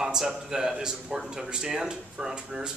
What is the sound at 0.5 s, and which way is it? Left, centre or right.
Speech, centre.